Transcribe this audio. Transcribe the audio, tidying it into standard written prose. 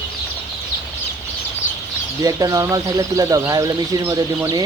দু একটা নর্মাল থাকলে তুলে দাও ভাই, ওগুলো মেশিনের মধ্যে দিমনি।